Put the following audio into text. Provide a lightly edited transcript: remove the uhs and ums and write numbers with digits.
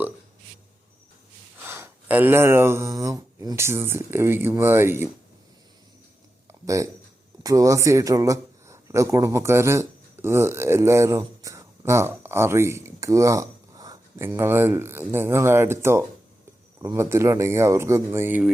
എല്ലാ രോഗങ്ങൾക്കും ഇൻഷുറൻസ് ലഭിക്കുന്നതായിരിക്കും. അപ്പം പ്രവാസിയായിട്ടുള്ള കുടുംബക്കാർ ഇത് എല്ലാവരും അറിയിക്കുക. നിങ്ങളുടെ അടുത്തോ കുടുംബത്തിലുണ്ടെങ്കിൽ അവർക്കൊന്ന് ഈ.